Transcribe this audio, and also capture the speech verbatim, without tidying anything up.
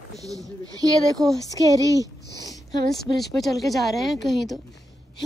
ये देखो स्कैरी, हम इस ब्रिज पे चल के जा रहे हैं कहीं तो।